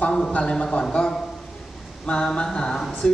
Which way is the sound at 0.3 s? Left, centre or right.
Left.